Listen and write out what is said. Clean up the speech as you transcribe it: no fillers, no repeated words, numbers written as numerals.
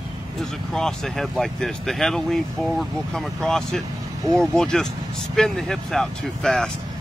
is across the head like this. The head will lean forward, we'll come across it, or we'll just spin the hips out too fast.